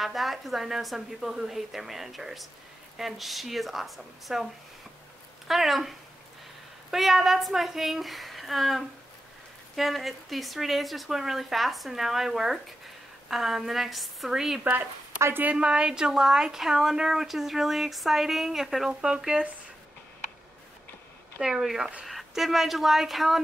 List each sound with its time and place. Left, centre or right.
0.0 s speech: centre
5.5 s speech: centre
15.5 s a woman's voice: centre
18.9 s a woman's voice: centre
21.4 s a woman's voice: centre